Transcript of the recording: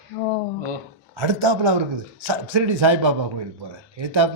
அடுத்தாப்புல அவருக்கு சீரடி சாய்பாபா கோயில் போகிறார். எதிர்த்தாப்புல.